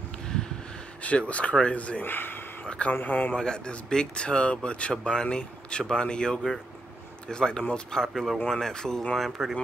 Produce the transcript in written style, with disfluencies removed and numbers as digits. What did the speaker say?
Shit was crazy. I come home, I got this big tub of Chobani yogurt. It's like the most popular one at Food Lion, pretty much.